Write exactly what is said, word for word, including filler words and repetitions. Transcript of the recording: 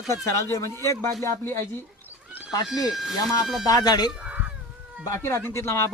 खत सराल म्हणजे एक बादली आपली याची पाटली, यामा आपला दहा झाडे बाकी राहतील तिथला मग.